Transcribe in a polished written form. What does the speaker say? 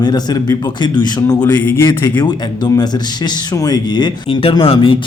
পালমেইরাসের বিপক্ষে 2-0 গোলে এগিয়ে থেকেও একদম ম্যাচের শেষ সময়ে গিয়ে ইন্টার মায়ামি।